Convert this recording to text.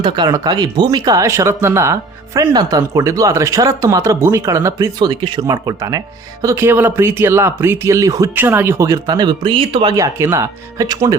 ಕಾರಣಕ್ಕಾಗಿ ಭೂಮಿಕಾ ಶರತ್ನನ್ನ ಫ್ರೆಂಡ್ ಅಂತ ಅಂದ್ಕೊಂಡಿದ್ಲು. ಆದರೆ ಶರತ್ ಮಾತ್ರ ಭೂಮಿಕಾಳನ್ನ ಪ್ರೀತಿಸೋದಕ್ಕೆ ಶುರು ಮಾಡ್ಕೊಳ್ತಾನೆ. ಅದು ಕೇವಲ ಪ್ರೀತಿಯಲ್ಲ, ಪ್ರೀತಿಯಲ್ಲಿ ಹುಚ್ಚನಾಗಿ ಹೋಗಿರ್ತಾನೆ. ವಿಪರೀತವಾಗಿ ಆಕೆನ ಹಚ್ಕೊಂಡಿರ್ತಾನೆ.